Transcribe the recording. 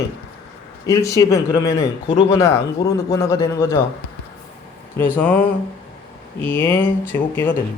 1, 10은 그러면은 고르거나 안 고르거나가 되는 거죠. 그래서 2의 제곱개가 된다.